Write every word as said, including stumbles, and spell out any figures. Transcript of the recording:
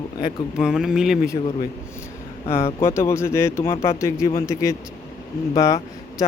একক মানে মিলেমিশে করবে। কত বলছে যে তোমার প্রাত্যহিক জীবন থেকে বা।